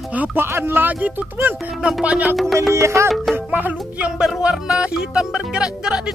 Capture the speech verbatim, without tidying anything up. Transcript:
Apaan lagi tuh teman? Nampaknya aku melihat makhluk yang berwarna hitam bergerak-gerak di